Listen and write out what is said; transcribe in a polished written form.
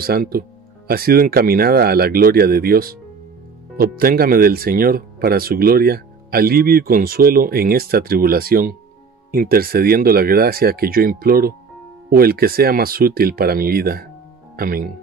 Santo, ha sido encaminada a la gloria de Dios. Obténgame del Señor, para su gloria, alivio y consuelo en esta tribulación, intercediendo la gracia que yo imploro, o el que sea más útil para mi vida. Amén.